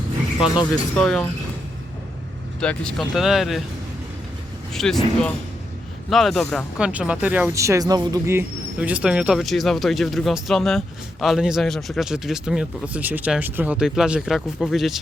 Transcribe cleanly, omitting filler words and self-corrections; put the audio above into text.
Panowie stoją. Tu jakieś kontenery. Wszystko. No ale dobra, kończę materiał. Dzisiaj znowu długi, 20-minutowy, czyli znowu to idzie w drugą stronę, ale nie zamierzam przekraczać 20 minut, po prostu dzisiaj chciałem jeszcze trochę o tej plazie Kraków powiedzieć.